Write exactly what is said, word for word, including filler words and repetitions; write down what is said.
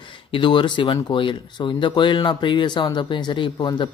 இது ஒரு சிவன் கோயில். ஸோ இந்த கோயில் நான் ப்ரீவியஸாக வந்தப்பையும் சரி, இப்போ வந்த.